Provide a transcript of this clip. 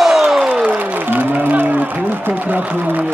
I mamy pierwsze trafienie.